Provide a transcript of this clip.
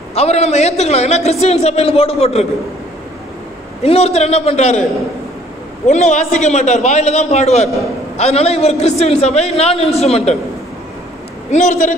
அவரை நம்ம ஏற்றுக்கலாம், ஏன்னா கிறிஸ்துவின் சபைன்னு போர்டு போட்டிருக்கு. இன்னொருத்தர் என்ன பண்றாரு, ஒன்றும் வாசிக்க மாட்டார், வாயில தான் பாடுவார். அதனால இவர் கிறிஸ்துவின் சபை நான் இன்ஸ்ட்ருமெண்டல். இன்னொருத்தர்